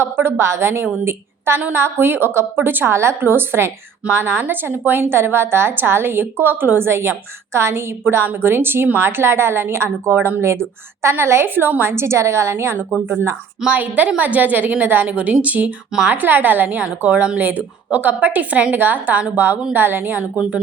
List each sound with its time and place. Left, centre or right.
0.0 s a woman's voice: right
13.6 s speech: centre